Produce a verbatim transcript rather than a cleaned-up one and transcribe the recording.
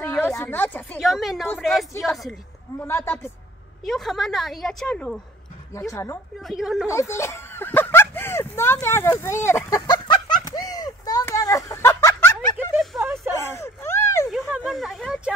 Jocelyn. Anacha, sí. Yo mi nombre es Jocelyn. Munatapis. Yo jamana yachano. ¿Yachano? Yo, yo no. No me hagas reír. No me hagas. Ay, ¿qué te pasa? Ay, yo jamana.